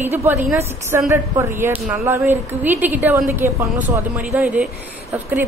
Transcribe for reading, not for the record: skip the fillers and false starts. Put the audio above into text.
இது பார்த்தீங்கன்னா 600 per year நல்லாவே இருக்குது. வீட்டுக்கிட்ட வந்து கேட்பாங்க. ஸோ அது மாதிரி தான் இது. சப்ஸ்கிரைப்.